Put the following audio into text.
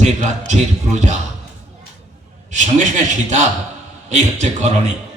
রাজ্যের প্রজা। সঙ্গে সঙ্গে সীতা, এই হচ্ছে ঘরণী।